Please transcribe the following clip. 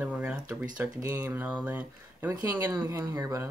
Then we're gonna have to restart the game and all that. And we can't get anything here, but.